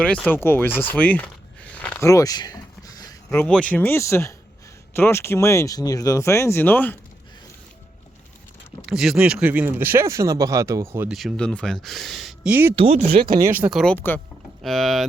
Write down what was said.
Толковий за свої гроші. Робоче місце трошки менше, ніж в Донфензі, но зі знижкою він і дешевше набагато виходить, ніж Донфен. І тут вже, звісно, коробка.